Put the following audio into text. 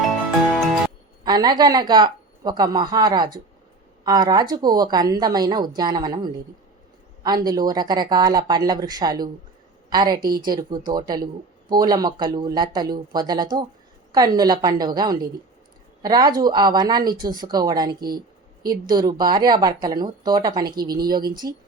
అనగనగా ఒక మహారాజు. ఆ రాజుకు ఒక అందమైన ఉద్యానవనం ఉండేది. అందులో రకరకాల పండ్ల వృక్షాలు, అరటి చెరుకు తోటలు, పూల మొక్కలు, లతలు, పొదలతో కన్నుల పండుగగా ఉండేది. రాజు ఆ వనాన్ని చూసుకోవడానికి ఇద్దరు భార్యాభర్తలను తోట పనికి వినియోగించి.